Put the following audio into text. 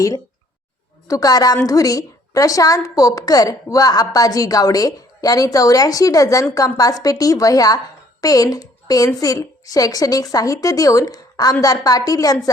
तुकाराम धुरी, प्रशांत पोपकर व आप्पाजी गावडे यांनी 84 डझन कंपासपेटी, वह्या, पेन, पेन्सिल, शैक्षणिक साहित्य देऊन आमदार पाटील यांचं.